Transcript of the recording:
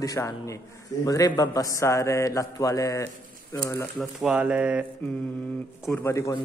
Anni potrebbe abbassare l'attuale curva di.